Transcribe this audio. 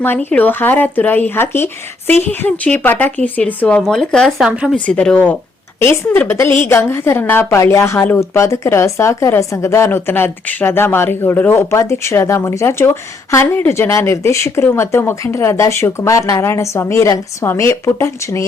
ಅಭಿಮಾನಿಗಳು ಹಾರ ತುರಾಯಿ ಹಾಕಿ ಸಿಹಿ ಹಂಚಿ ಪಟಾಕಿ ಸಿಡಿಸುವ ಮೂಲಕ ಸಂಭ್ರಮಿಸಿದರು. ಈ ಸಂದರ್ಭದಲ್ಲಿ ಗಂಗಾಧರನ ಪಾಳ್ಯ ಹಾಲು ಉತ್ಪಾದಕರ ಸಹಕಾರ ಸಂಘದ ನೂತನ ಅಧ್ಯಕ್ಷರಾದ ಮಾರೇಗೌಡರು, ಉಪಾಧ್ಯಕ್ಷರಾದ ಮುನಿರಾಜು, 12 ಜನ ನಿರ್ದೇಶಕರು ಮತ್ತು ಮುಖಂಡರಾದ ಶಿವಕುಮಾರ್, ನಾರಾಯಣಸ್ವಾಮಿ, ರಂಗಸ್ವಾಮಿ, ಪುಟ್ಟಾಂಜನೇಯ.